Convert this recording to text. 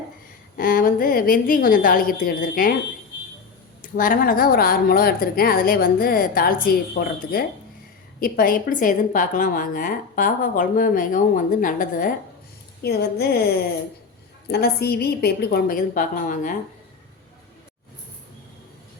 வந்து வெந்தயம் கொஞ்சம் தாளிக்கிறதுக்கு எடுத்திருக்கேன். வரமிளகா ஒரு 6 மிளகா எடுத்திருக்கேன். அதிலே வந்து தாளித்து போடுறதுக்கு. இப்போ எப்படி செய்யுதுன்னு பார்க்கலாம் வாங்க. பாவக்காய் குழம்பு மிகவும் வந்து நல்லது. இது வந்து நல்லா சீவி இப்போ எப்படி குழம்பு வைக்கிறதுன்னு பார்க்கலாம் வாங்க.